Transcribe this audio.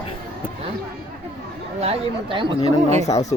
นี่น้องๆสาวส